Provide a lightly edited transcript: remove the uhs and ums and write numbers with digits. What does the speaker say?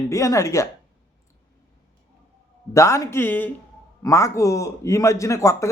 అని అడిగా. దానికి మాకు ఈ మధ్యన కొత్తగా.